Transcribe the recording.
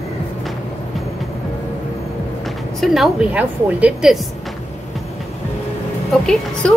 So now we have folded this. Okay, so